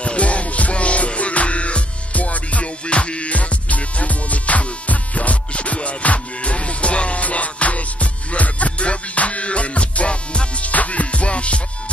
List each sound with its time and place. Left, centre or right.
0.0 s music: left
10.7 s music: left